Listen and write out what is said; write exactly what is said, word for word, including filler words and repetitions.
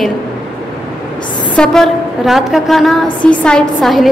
सपर रात का खाना, सी साइड साहिल।